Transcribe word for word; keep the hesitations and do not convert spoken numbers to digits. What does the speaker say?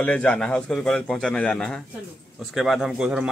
College जाना है, उसको भी कॉलेज पहुंचाने जाना है। उसके बाद हमको उधर।